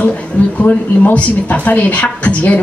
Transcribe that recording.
ويكون الموسم يتعطى ليه الحق ديالو.